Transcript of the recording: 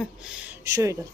Şöyle.